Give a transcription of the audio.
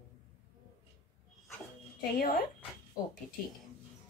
चाहिए और? ओके ठीक है।